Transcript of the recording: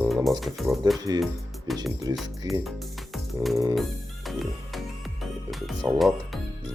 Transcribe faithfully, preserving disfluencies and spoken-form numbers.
Намазка Філадельфії, печень трески, э, этот салат.